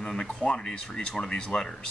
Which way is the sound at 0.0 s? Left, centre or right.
Left.